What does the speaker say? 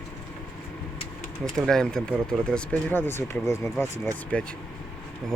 Виставляємо температуру 35 градусів, приблизно 20-25.